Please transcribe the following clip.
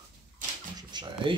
Muszę przejść.